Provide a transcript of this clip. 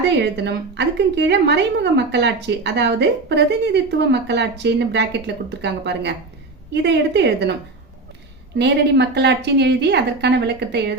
அதை எழுதணும். அதுக்கும் கீழே மறைமுக மக்களாட்சி, அதாவது பிரதிநிதித்துவ மக்களாட்சின்னு பிராக்கெட்ல கொடுத்துருக்காங்க பாருங்க, இதை எடுத்து எழுதணும். நேரடி மக்களாட்சின்னு எழுதி அதற்கான விளக்கத்தை எழுத.